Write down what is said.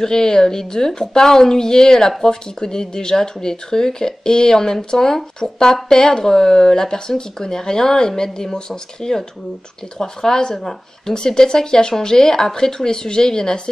Les deux, pour pas ennuyer la prof qui connaît déjà tous les trucs et en même temps pour pas perdre la personne qui connaît rien et mettre des mots sanscrits toutes les trois phrases, voilà. Donc c'est peut-être ça qui a changé. Après, tous les sujets ils viennent assez